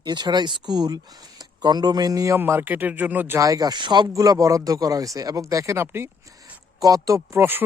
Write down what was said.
এছাড়া school, condominium মার্কেটের জন্য জায়গা সবগুলা বরাদ্দ করা হয়েছে। এবং দেখেন আপনি কত